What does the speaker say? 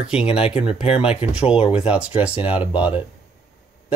Working and I can repair my controller without stressing out about it.